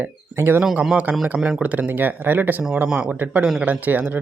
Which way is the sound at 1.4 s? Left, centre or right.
Centre.